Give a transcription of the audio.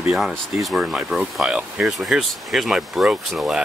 To be honest, these were in my broke pile. Here's my brokes in the last.